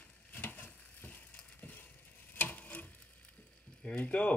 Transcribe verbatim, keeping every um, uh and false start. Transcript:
Here you go.